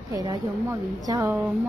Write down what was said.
Phem los yus muaj viv ncaus muaj.